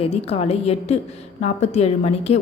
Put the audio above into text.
தேதி காலை 8:47 மணிக்கே.